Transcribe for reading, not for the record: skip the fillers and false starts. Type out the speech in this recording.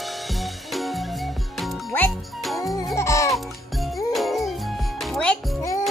What? What?